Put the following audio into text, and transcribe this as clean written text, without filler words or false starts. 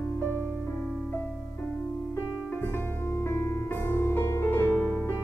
(no speech)